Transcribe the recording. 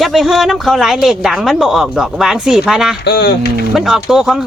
อย่าไปเฮอนำเขาหลายเลขดังมันบ่ออกดอกวางสี่พะนะ เออ มันออกตัวของ